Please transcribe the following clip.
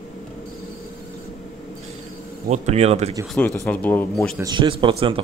Вот примерно при таких условиях, то есть у нас была мощность 6%.